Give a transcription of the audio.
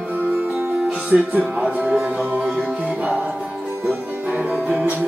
季節外れの雪が降ってる。